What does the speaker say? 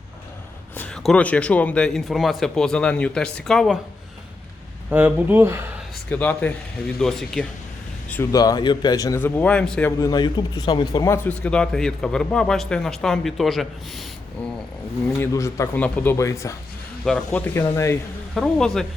Коротше, якщо вам де інформація по озелененню теж цікава, буду скидати відосики сюди. І опять же, не забуваємося, я буду на YouTube цю саму інформацію скидати. Є така верба, бачите, на штамбі теж. Мені дуже так вона подобається. Зараз котики на неї, рози.